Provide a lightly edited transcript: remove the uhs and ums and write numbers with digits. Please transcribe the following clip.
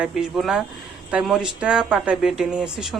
পিসবো না, তাই মরিচটা পাটায় বেটে নিয়েছি।